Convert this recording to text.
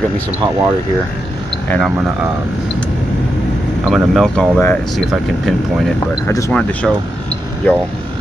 Got me some hot water here, and I'm gonna melt all that and see if I can pinpoint it. But I just wanted to show y'all.